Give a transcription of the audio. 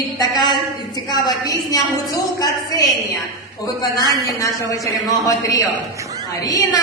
Така цікава пісня "Гуцулка Ксенія" у виконанні нашого чарівного тріо. Аріна.